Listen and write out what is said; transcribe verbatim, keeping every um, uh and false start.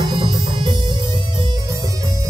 (no speech)